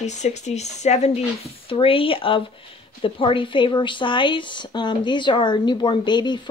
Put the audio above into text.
60, 73 of the party favor size. These are newborn baby.